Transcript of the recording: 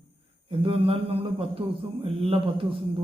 എന്ത് വന്നാലും നമ്മൾ 10 ദിവസം, എല്ലാ 10 ദിവസം.